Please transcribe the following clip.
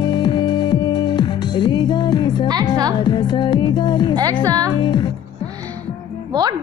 Alexa, Alexa, what?